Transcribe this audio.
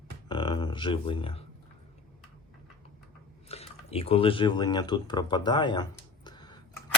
Живлення. І коли живлення тут пропадає,